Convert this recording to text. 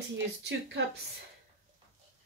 To use 2 cups.